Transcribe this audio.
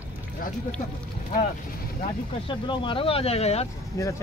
राजू कश्यप। हाँ, राजू कश्यप ब्लॉग मारा हुआ आ जाएगा यार मेरा।